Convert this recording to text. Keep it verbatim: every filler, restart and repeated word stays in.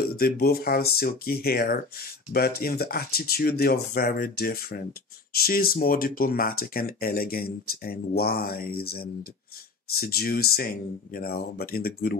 They both have silky hair, but in the attitude they are very different. She's more diplomatic and elegant and wise and seducing, you know, but in the good